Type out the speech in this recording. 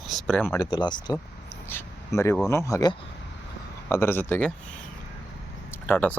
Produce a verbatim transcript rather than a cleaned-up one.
Spray ಮಾಡಿದ್ದು last ಮೆರಿಬೋನು, ಹಾಗೆ ಅದರ ಜೊತೆಗೆ ಟಾಟಾ.